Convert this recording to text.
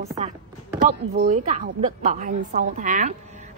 Sạc cộng với cả hộp đựng bảo hành 6 tháng.